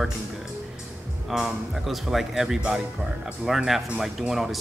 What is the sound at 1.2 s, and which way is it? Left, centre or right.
Speech, centre.